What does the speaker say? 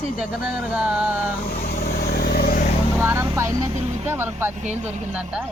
దగ్గర దగ్గరగా 2 వారాల పైనే తిరిగితే వాళ్ళకి 10 కేజీలు దొరికిందంట.